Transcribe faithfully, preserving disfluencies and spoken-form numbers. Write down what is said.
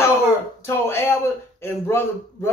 Told, told Albert and brother, brother.